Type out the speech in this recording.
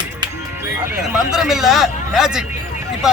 இது மந்திரம் இல்ல, மேஜிக். இப்ப.